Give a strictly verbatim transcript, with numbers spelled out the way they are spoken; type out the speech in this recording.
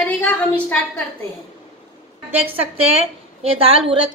करेगा, हम स्टार्ट करते हैं। देख सकते हैं ये दाल उड़द।